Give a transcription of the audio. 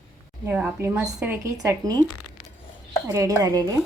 आपली मस्तपैकी चटणी रेडी झालेली.